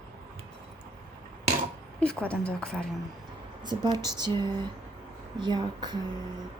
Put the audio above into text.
I wkładam do akwarium. Zobaczcie, jak